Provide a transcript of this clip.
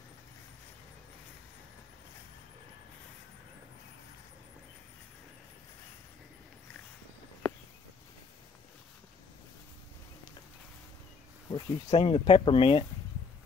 Of course, you've seen the peppermint.